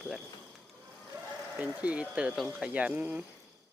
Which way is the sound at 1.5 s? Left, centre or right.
Centre.